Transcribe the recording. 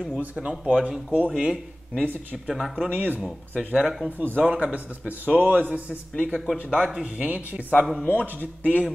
Música não pode incorrer nesse tipo de anacronismo. Você gera confusão na cabeça das pessoas, isso explica a quantidade de gente que sabe um monte de termo.